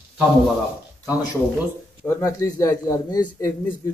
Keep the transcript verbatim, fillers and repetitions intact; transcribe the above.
Tam olaraq tanış oldunuz. Hörmətli izləyicilərimiz, evimiz bir